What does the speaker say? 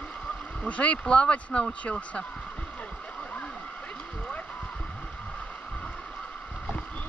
Уже и плавать научился.